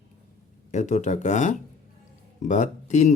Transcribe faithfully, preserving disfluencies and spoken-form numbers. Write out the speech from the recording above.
এত টাকা বা তিন।